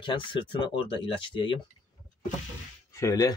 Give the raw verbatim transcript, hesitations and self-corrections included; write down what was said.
Sırtını orada ilaçlayayım. Şöyle.